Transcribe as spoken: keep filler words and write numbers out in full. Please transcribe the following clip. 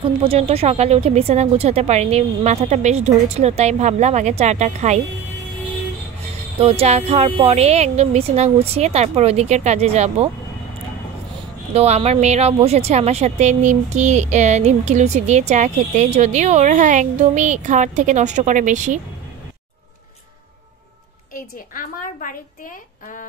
এখন পর্যন্ত সকালে উঠে বিছানা গুছাতে পারিনি, মাথাটা বেশ ধরেছিল, তাই ভাবলাম আগে চাটা খাই। তো চা খাওয়ার পরে একদম বিছানা গুছিয়ে তারপর ওদিকের কাজে যাব। তো আমার মেয়েরাও বসেছে আমার সাথে নিমকি নিমকি লুচি দিয়ে চা খেতে, যদিও ওরা একদমই খাওয়ার থেকে নষ্ট করে বেশি। এই যে আমার বাড়িতে।